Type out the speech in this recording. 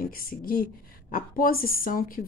Tem que seguir a posição que